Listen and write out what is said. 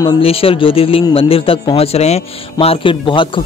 ममलेश्वर ज्योतिर्लिंग मंदिर तक पहुंच रहे हैं। मार्केट बहुत।